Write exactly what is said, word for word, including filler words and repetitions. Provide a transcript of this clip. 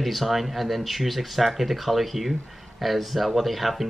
Design and then choose exactly the color hue as uh, what they have in.